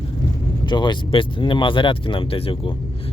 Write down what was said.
Чогось без... Нема зарядки на МТЗюку.